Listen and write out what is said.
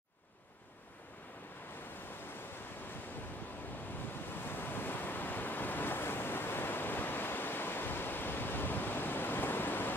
(no speech)